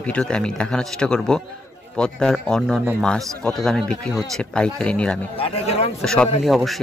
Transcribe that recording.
ভিডিওতে আমি দেখানোর চেষ্টা করব পদ্মার অন্য অন্য মাছ কত দামে বিক্রি হচ্ছে পাইকারি নিলামে। তো সব মিলিয়ে অবশ্যই।